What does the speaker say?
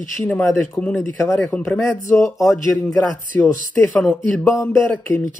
Cinema del comune di Cavaria con Premezzo. Oggi ringrazio Stefano il Bomber che mi